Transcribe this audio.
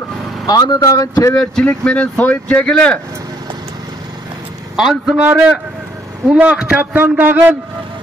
Аны дагы чеберчилик менен союп жегиле. Ансыңары улак чапсаң дагы.